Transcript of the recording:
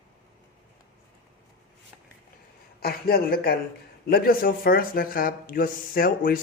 อ่ะเรื่องแล้วกัน Love yourself first นะครับ Your self.